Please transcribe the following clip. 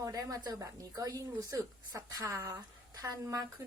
พอได้มาเจอแบบนี้ก็ยิ่งรู้สึกศรัทธาท่านมากขึ้น